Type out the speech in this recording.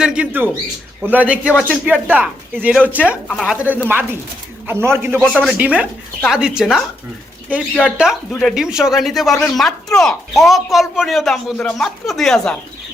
কিন্তু বন্ধুরা দেখতে পাচ্ছেন পিয়ারটা, এই যে এটা হচ্ছে আমার হাতেটা কিন্তু মাদি, আর নর কিন্তু বর্তমানে ডিমে তা দিচ্ছে না। এই পেয়ারটা দুটা ডিম সহকারে নিতে পারবেন মাত্র অকল্পনীয় দাম বন্ধুরা, মাত্র 2000।